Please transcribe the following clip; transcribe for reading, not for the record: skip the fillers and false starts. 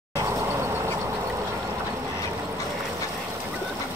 (no speech)